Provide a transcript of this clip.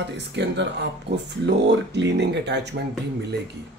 इसके अंदर आपको floor cleaning attachment भी मिलेगी।